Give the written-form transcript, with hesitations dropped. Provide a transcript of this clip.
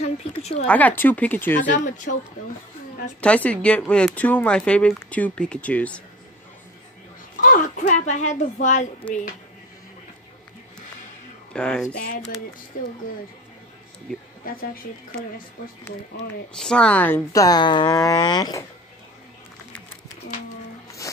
Pikachu. I got two Pikachus. I got Machoke though. Tyson, get rid of two of my favorite two Pikachus. Oh crap! I had the violet breed. Guys. That's bad, but it's still good. That's actually the color that's supposed to go on it. Sign that.